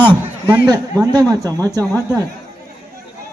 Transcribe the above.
ಬಂದೆ ಬಂದೆ ಮಚ್ಚ ಮಚ್ಚ ಮತ್ತೆ.